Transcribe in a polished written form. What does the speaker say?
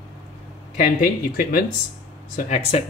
Camping equipments, so except